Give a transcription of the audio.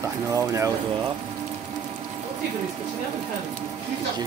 طحنوها ونعاودوها.